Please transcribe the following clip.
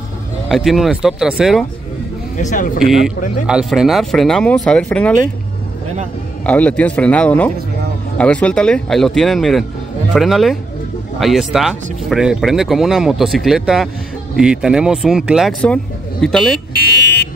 Ahí tiene un stop trasero. Ese al frenar, y ¿prende? Al frenar, frenamos. A ver, frénale. Frena. A ver, le tienes frenado, ¿no? Tienes frenado. A ver, suéltale. Ahí lo tienen, miren. Frénale. Ahí está. Prende como una motocicleta. Y tenemos un claxon. Pítale.